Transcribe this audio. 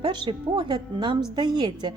Перший погляд нам здається,